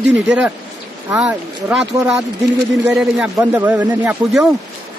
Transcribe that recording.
दिन हिँडेर रातको रात दिनको दिन गरेर यहाँ बन्द भयो भनेर यहाँ पुग्यौँ।